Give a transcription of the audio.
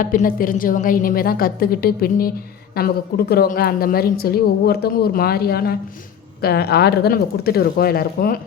பின்ன தெரிஞ்சவங்க, இனிமேல் தான் கற்றுக்கிட்டு பின்னி நமக்கு கொடுக்குறவங்க, அந்த மாதிரின்னு சொல்லி ஒவ்வொருத்தவங்க ஒரு மாதிரியான ஆர்டர் தான் நம்ம கொடுத்துட்டு இருக்கோம் எல்லாருக்கும்.